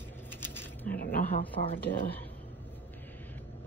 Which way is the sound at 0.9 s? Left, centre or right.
Left.